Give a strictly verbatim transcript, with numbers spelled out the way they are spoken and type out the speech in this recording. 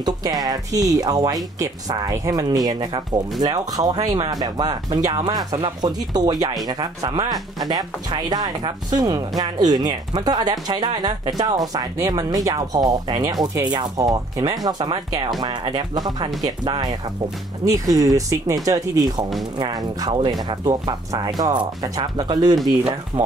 ตุ๊กแกที่เอาไว้เก็บสายให้มันเนียนนะครับผมแล้วเขาให้มาแบบว่ามันยาวมากสำหรับคนที่ตัวใหญ่นะครับสามารถ adapt ใช้ได้นะครับซึ่งงานอื่นเนี่ยมันก็ adapt ใช้ได้นะแต่เจ้าสายเนี้ยมันไม่ยาวพอแต่เนี้ยโอเคยาวพอเห็นไหมเราสามารถแกะออกมา adapt แล้วก็พันเก็บได้นะครับผมนี่คือ signature ที่ดีของงานเขาเลยนะครับตัวปรับสายก็กระชับแล้วก็ลื่นดีนะเหมาะ